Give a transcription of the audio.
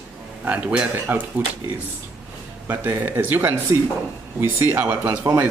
and where the output is. But as you can see, we see our transformer is